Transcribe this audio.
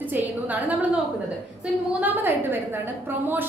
ചെയ്യുന്നു എന്നാണ് നമ്മൾ നോക്കുന്നത്. സോ മൂന്നാമതായിട്ട് വരുന്നതാണ് പ്രൊമോഷൻ.